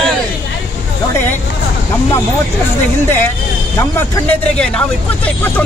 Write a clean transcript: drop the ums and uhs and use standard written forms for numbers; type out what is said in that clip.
ನೋಡಿ, ನಮ್ಮ 30 ವರ್ಷದ ಹಿಂದೆ ನಮ್ಮ ಕಣ್ಣೆದುರಿಗೆ ನಾವು 20, 21.